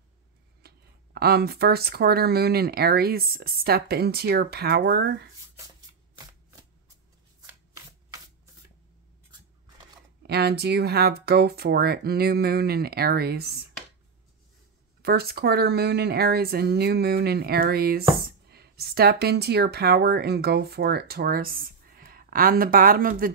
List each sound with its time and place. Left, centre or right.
0.6 s speech: right
10.2 s speech: right
15.0 s speech: right